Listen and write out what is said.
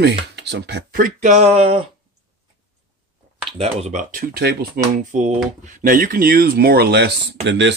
Some paprika. That was about 2 tablespoonfuls. Now you can use more or less than this.